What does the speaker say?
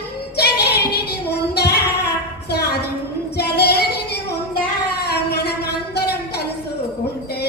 సాధించలేనిది ఉందా, సాధించలేనిది ఉందా, మనమందరం కలుసుకుంటే.